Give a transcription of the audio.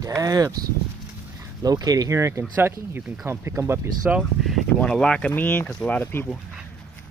Dubs. Located here in Kentucky. You can come pick them up yourself. You want to lock them in because a lot of people